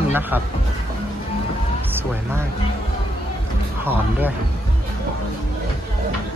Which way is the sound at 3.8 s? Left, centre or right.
Centre.